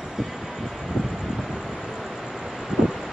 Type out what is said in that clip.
(no speech)